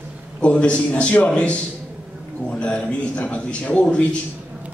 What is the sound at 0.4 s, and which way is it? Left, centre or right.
A man's voice, left.